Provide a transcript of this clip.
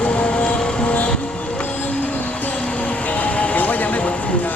ถือว่ายังไม่หมด